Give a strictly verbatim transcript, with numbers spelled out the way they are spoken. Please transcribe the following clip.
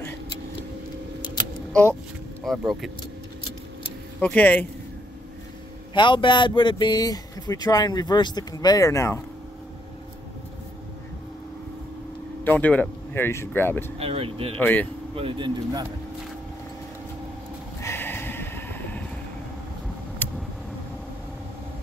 Oh, I broke it. Okay. How bad would it be if we try and reverse the conveyor now? Don't do it up here. You should grab it. I already did it. Oh, yeah. But it didn't do nothing.